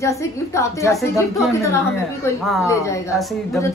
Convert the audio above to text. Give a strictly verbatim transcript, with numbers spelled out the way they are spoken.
जैसे गिफ्ट आते हैं, ऐसे गिफ्टों जैसे धमकियां मिल रही की तरह हमें हैं। भी कोई हाँ, ले जाएगा। ऐसे ही। मुझे।